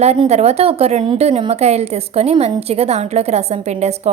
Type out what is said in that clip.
చల్లారిన తర్వాత ఒక 2 నిమ్మకాయలు తీసుకొని మంచిగా దాంట్లోకి రసం పిండేసుకో.